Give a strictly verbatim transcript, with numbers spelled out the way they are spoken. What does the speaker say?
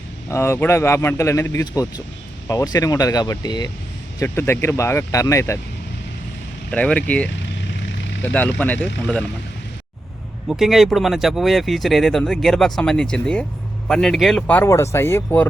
ఆ, కూడా ఆ మడకలు అనేది బిగించుకోవచ్చు. పవర్ స్టీరింగ్ ఉంటుంది కాబట్టి చెట్టు దగ్గర బాగా టర్న్ అవుతుంది, డ్రైవర్కి పెద్ద అలుపు అనేది ఉండదన్నమాట. ముఖ్యంగా ఇప్పుడు మనం చెప్పబోయే ఫీచర్ ఏదైతే ఉందో గేర్ బాక్స్ సంబంధించింది. పన్నెండు గేర్లు ఫార్వర్డ్ వస్తాయి, ఫోర్.